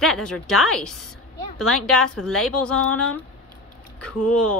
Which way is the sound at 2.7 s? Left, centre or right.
Left.